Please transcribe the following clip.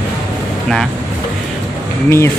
นะ มี